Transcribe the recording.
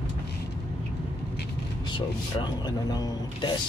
Sobrang ano ng test.